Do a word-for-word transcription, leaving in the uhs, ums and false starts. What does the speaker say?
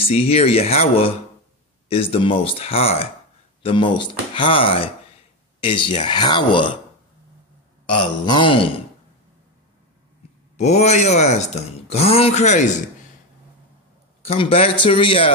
See here, Yahweh is the Most High. The Most High is Yahweh alone. Boy, your ass done gone crazy. Come back to reality.